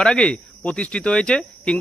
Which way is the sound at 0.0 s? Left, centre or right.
Centre.